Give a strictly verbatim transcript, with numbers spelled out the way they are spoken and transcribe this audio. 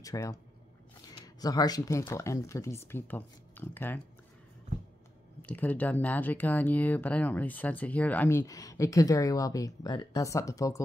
Betrayal. It's a harsh and painful end for these people, okay? They could have done magic on you, but I don't really sense it here. I mean, it could very well be, but that's not the focal.